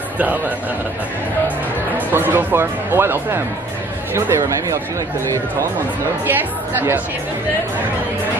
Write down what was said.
Stop it. What you go for? Oh, I love them. Do you know what they remind me of? Do you know, like the Louis Vuitton ones, no? Yes, that's the shape of them. I really like.